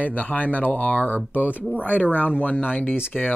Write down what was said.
The HiMetal R are both right around 190 scale.